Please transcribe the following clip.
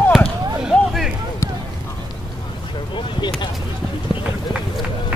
Holding.